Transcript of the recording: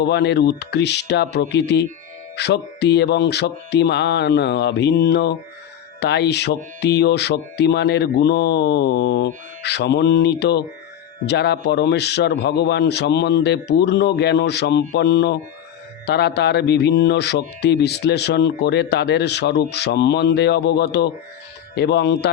ভগবানের উৎকৃষ্টা প্রকৃতি, শক্তি এবং শক্তিমান অভিন্ন। তাই শক্তি ও শক্তিমানের গুণ সমন্বিত। যারা পরমেশ্বর ভগবান সম্বন্ধে পূর্ণ জ্ঞান সম্পন্ন, তারা তার বিভিন্ন শক্তি বিশ্লেষণ করে তাদের স্বরূপ সম্বন্ধে অবগত এবং তার।